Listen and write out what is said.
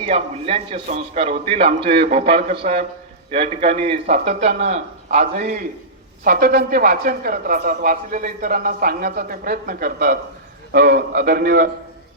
या मूल्यांचे संस्कार होतील. आमचे भोपाळकर साहेब या ठिकाणी सातत्यानं, आजही सातत्यानं ते वाचन करत राहतात, वाचलेलं इतरांना सांगण्याचा ते प्रयत्न करतात. आदरणीय.